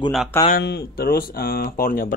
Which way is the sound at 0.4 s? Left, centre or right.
Left.